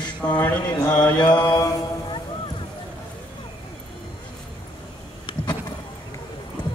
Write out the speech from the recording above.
पुष्पाणि निधाय।